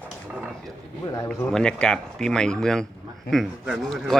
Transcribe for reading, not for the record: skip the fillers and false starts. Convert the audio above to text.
บรรยากาศปีใหม่เมือง แต่มึงไปทาง